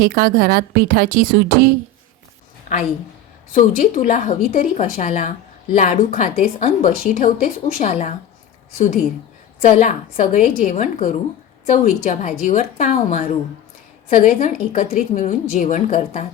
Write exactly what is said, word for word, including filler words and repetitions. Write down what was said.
का घरात पिठाची सुजी? आई, सोजी तुला हवी तरी कशाला? लाडू खातेस अन बशी ठेवतेस उशाला. सुधीर, चला सगळे जेवण करू, चवळीच्या भाजीवर ताव मारू. सगळेजण एकत्रित मिळून जेवण करतात.